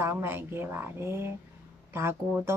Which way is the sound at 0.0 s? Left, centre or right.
Right.